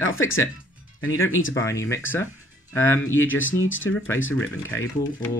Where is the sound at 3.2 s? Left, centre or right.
Left.